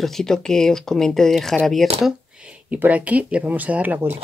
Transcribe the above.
Trocito que os comenté de dejar abierto, y por aquí le vamos a dar la vuelta.